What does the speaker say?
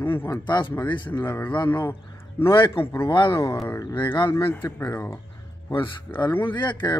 Un fantasma, dicen, la verdad no he comprobado legalmente, pero pues algún día que